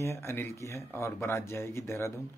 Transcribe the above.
है, अनिल की है और बारात जाएगी देहरादून।